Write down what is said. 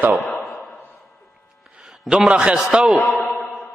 دومره خسته.